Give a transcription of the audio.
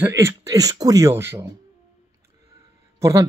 Es curioso. Por tanto,